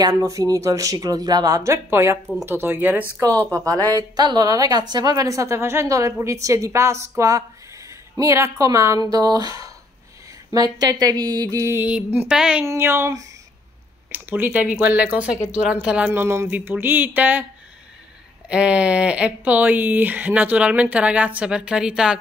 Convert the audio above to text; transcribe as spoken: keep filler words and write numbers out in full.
Hanno finito il ciclo di lavaggio e poi appunto togliere scopa, paletta. Allora ragazze, voi ve le state facendo le pulizie di Pasqua? Mi raccomando, mettetevi di impegno, pulitevi quelle cose che durante l'anno non vi pulite. Eh, e poi naturalmente ragazze, per carità,